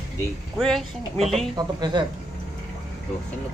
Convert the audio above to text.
Di Gue sing milih. Tetep geser. Tuh, sing.